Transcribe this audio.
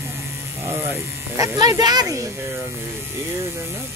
All right. That's my daddy. Hair on your ears or nothing.